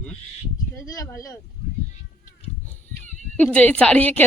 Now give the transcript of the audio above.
ছেড়ে দিলে ভালো হতো। যেই ছাড়িয়ে।